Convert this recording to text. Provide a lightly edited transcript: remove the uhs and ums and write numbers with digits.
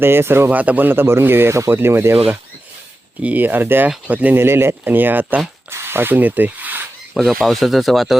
हे सर्व भात आपण आता भरून घेऊया एका पोतलीमध्ये. हे बघा, ती अर्ध्या पोतली नेलेल्या आहेत आणि ह्या आता पाठवून येतोय. बघा, पावसाचं वातावरण.